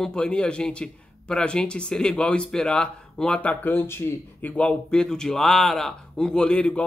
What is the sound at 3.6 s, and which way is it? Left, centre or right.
Speech, left.